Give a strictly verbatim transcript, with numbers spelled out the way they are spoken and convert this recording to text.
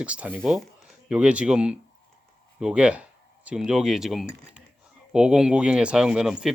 탄이고 요게 지금 요게 지금 여기 지금 오공구경에 사용되는.